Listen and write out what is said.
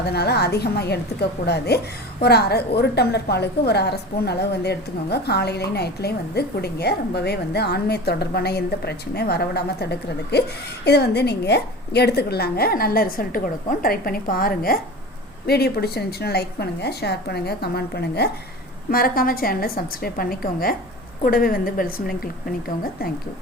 அதனால் அதிகமாக எடுத்துக்கக்கூடாது. ஒரு டம்ளர் பாலுக்கு ஒரு அரை ஸ்பூன் அளவு வந்து எடுத்துக்கோங்க. காலையிலையும் நைட்லேயும் வந்து குடிங்க. ரொம்பவே வந்து ஆண்மை தொடர்பான எந்த பிரச்சனையுமே வரவிடாமல் தடுக்கிறதுக்கு இதை வந்து நீங்கள் எடுத்துக்கலாங்க. நல்ல ரிசல்ட்டு கொடுக்கும். ட்ரை பண்ணி பாருங்கள். வீடியோ பிடிச்சிருந்துச்சுன்னா லைக் பண்ணுங்கள், ஷேர் பண்ணுங்கள், கமெண்ட் பண்ணுங்கள். மறக்காமல் சேனலை சப்ஸ்கிரைப் பண்ணிக்கோங்க. கூடவே வந்து பெல் சிம்லையும் கிளிக் பண்ணிக்கோங்க. Thank you.